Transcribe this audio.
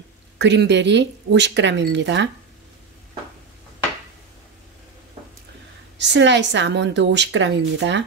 그린베리 50g입니다. 슬라이스 아몬드 50g입니다.